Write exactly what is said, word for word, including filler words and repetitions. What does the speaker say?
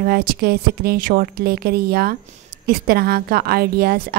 के स्क्रीनशॉट लेकर या इस तरह का आइडियाज़।